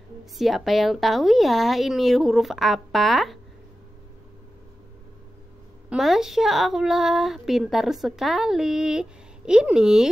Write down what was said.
Siapa yang tahu ya ini huruf apa? Masya Allah, pintar sekali. Ini